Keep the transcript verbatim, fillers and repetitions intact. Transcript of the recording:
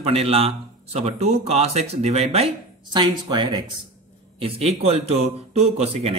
பண்ணிடலாம். So அப்போ two cos x divide by sine square x is equal to two cosecant.